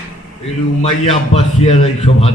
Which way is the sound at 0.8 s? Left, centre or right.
Centre.